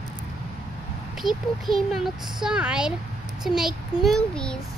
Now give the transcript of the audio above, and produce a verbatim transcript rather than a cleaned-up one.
People came outside to make movies.